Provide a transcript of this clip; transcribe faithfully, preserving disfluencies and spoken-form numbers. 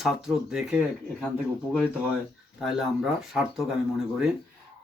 ছাত্র দেখে এখান থেকে উপকারিত হয়, তাহলে আমরা সার্থক আমি মনে করি।